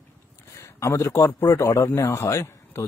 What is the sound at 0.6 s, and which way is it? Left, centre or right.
A man's voice, left.